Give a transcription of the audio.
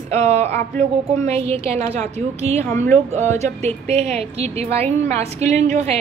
आप लोगों को मैं ये कहना चाहती हूँ कि हम लोग जब देखते हैं कि डिवाइन मैस्कुलिन जो है।